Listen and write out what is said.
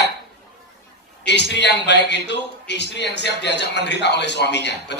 Istri yang baik itu istri yang siap diajak menderita oleh suaminya. Betul?